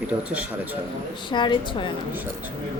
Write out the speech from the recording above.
এটা হচ্ছে 6.5 আনা। 6.5 আনা। 6.5।